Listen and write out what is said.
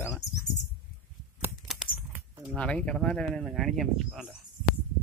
അടങ്ങി കിടന്നാലേ അവനെ ഒന്ന് കാണിക്കാൻ പറ്റുള്ളൂ. കണ്ടോ?